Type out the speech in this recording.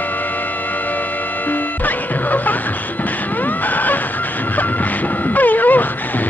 അയ്യോ.